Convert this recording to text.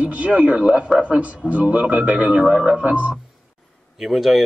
Did you know your left reference is a little bit bigger than your right reference? 이 문장에.